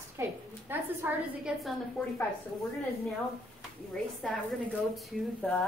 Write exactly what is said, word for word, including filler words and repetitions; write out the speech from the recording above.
Okay, that's as hard as it gets on the forty-five. So we're gonna now erase that. We're gonna go to the